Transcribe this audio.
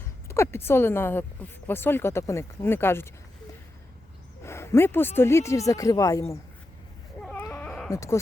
Така підсолена квасолька, так вони кажуть. Ми по 100 літрів закриваємо. Ну, тако.